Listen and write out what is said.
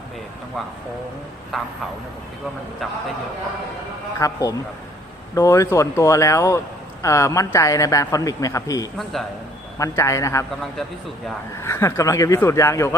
เบรกจังหวะโค้งตามเขาเนี่ยผมคิดว่ามันจับได้เยอะกว่า ครับผม ครับ โดยส่วนตัวแล้วมั่นใจในแบรนด์คอนมิกไหมครับพี่ มั่นใจ มั่นใจนะครับ กำลังจะพิสูจน์ยางอยู่ กำลังจะพิสูจน์ยางอยู่